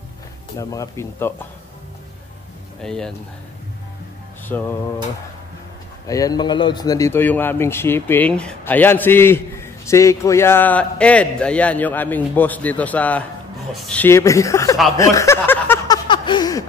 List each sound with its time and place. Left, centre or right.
0.6 s speech: centre
2.8 s speech: centre
4.5 s speech: centre
6.0 s speech: centre
15.0 s a sound: centre
16.1 s chuckle: centre